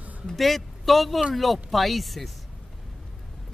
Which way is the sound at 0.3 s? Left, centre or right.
Centre.